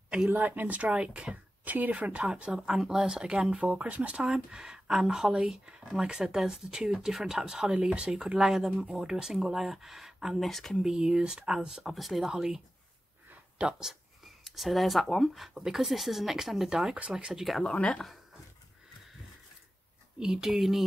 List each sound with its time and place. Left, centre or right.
0.3 s speech: right
1.6 s speech: right
2.5 s speech: centre
3.5 s speech: right; by 7.7 s centre
7.7 s speech: right
10.5 s speech: centre
10.8 s speech: centre
17.5 s speech: centre
20.2 s speech: centre